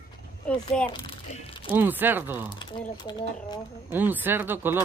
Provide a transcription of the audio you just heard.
Un cerdo. Un cerdo. Pero color rojo. Un cerdo color.